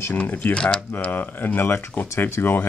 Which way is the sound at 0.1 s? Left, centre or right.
Left.